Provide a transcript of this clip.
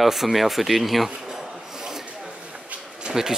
Mehr für den hier. Mit